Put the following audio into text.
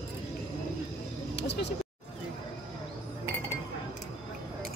Est-ce que c'est